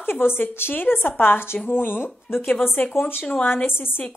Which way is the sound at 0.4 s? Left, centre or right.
Left.